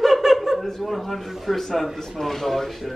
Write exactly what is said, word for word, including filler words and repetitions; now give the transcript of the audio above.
That is one hundred percent the smell of dog shit.